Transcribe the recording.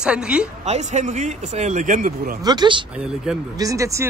Henry? Eis Henry ist eine Legende, Bruder. Wirklich? Eine Legende. Wir sind jetzt hier.